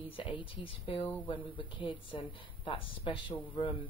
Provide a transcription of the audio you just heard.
80s feel when we were kids, and that special room.